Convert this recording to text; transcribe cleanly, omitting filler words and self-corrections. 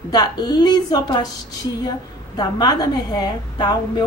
Da Lisoplastia, da Madame Hair, tá? O meu